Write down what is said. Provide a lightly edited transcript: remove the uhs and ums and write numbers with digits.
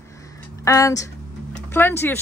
And plenty of